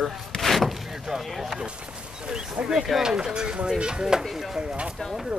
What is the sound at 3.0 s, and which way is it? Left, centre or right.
Speech, right.